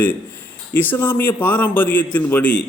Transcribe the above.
இஸ்லாமிய பாரம்பரியத்தின்படி.